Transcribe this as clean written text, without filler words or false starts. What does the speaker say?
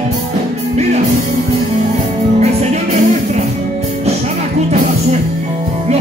Mira, el Señor me muestra. Shamakuta Basue.